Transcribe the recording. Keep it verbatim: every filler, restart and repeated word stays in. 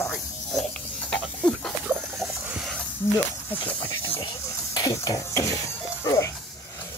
No, I can't let you do this.